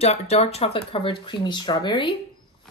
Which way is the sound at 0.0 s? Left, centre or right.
Left.